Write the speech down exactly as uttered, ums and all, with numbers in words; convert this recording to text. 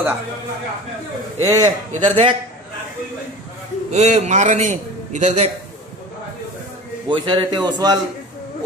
बघा. ए, इधर देख. ए महारानी, इधर देख. बोईसर येथे ओसवाल.